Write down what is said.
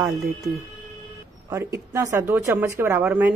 डाल देती हूँ। और इतना सा 2 चम्मच के बराबर मैं।